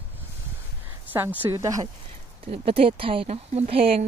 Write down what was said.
สั่งซื้อได้ ประเทศไทยเนาะ มันแพง